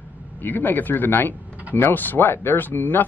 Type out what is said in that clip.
You can make it through the night. No sweat. There's nothing.